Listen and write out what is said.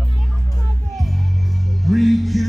Reach.